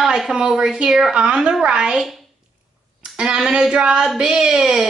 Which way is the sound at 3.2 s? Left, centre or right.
Centre.